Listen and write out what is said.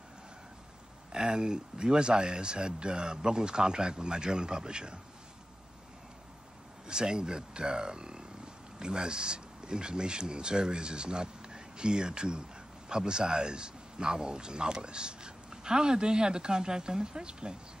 And the USIS had broken its contract with my German publisher, saying that the U.S. Information Service is not here to publicize novels and novelists. How had they had the contract in the first place?